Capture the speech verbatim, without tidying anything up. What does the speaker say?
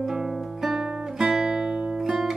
(no speech)